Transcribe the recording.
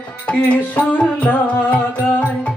কি সুর লাগায়।